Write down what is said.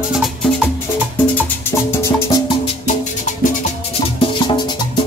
(no speech)